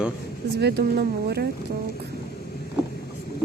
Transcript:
З видом на море, так.